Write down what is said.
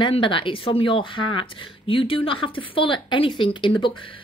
Remember that it's from your heart. You do not have to follow anything in the book.